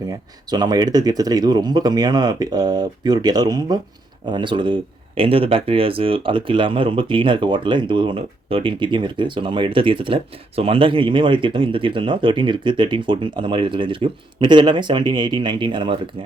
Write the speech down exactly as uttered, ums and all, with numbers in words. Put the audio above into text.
So நம்ம எடுத்த தீர்த்தத்தில் இதுவும் ரொம்ப கம்மியான பியூரிட்டி, அதாவது ரொம்ப அஹ், என்ன சொல்கிறது, எந்த வித பாக்டீரியாஸ் அழுக்கு இல்லாமல் ரொம்ப க்ளீனாக இருக்க வாட்டரில் இந்த ஒன்று தேர்ட்டின் பிபிஎம் இருக்குது. ஸோ நம்ம எடுத்த தீர்த்தத்தில், ஸோ மந்தாகினி இமயமலை தீர்த்தம் இந்த தீர்த்தம் தான் தேர்ட்டின் இருக்குது, தேர்ட்டின் ஃபோர்டீன் அந்த மாதிரி ரேஞ்ச் இருக்குது. மித்தது எல்லாமே seventeen, eighteen, nineteen அந்த மாதிரி இருக்குங்க.